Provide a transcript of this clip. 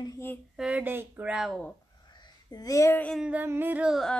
He heard a growl. There in the middle.